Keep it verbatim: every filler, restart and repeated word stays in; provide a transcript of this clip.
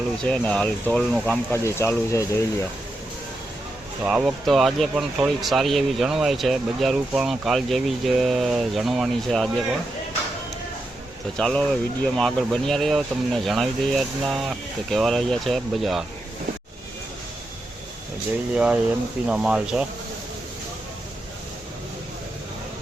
ચાલુ છે ને હાલ ટોલનું કામકાજ ચાલુ છે, જોઈ લ્યો. તો આવક તો આજે પણ થોડીક સારી એવી જણવાય છે. બજારું પણ કાલ જેવી જ જણવાની છે આજે પણ. તો ચાલો, હવે વિડીયોમાં આગળ બન્યા રહ્યો, તમને જણાવી દઈએ આજના કે કેવા રહ્યા છે બજાર. તો જોઈ લ્યો, આ એમપીનો માલ છે.